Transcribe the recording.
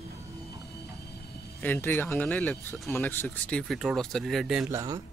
Entry కాగానే left మనకు 60 feet road వస్తుంది డెడ్ ఎండ్లా.